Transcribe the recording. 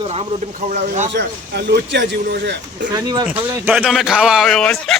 રામ રોટી ખવડાવેલો છે, આ લોચિયા જીવનો છે. શનિવાર ખવડાવી. તોય તમે ખાવા આવ્યો.